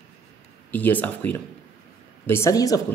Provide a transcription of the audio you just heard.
እየጻፍኩኝ ነው። በዚህ ሰዓት እየጻፍኩ ነው።